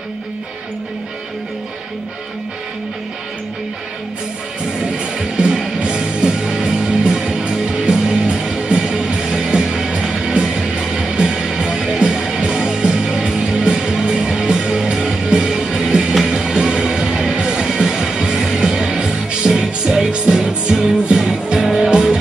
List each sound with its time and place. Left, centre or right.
4.9 s music: centre